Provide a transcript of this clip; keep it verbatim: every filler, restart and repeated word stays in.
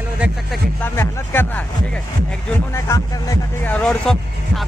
लोग देख सकते हैं कितना मेहनत कर रहा है, ठीक है। एक जुनून है काम करने का, ठीक है। रोड सब।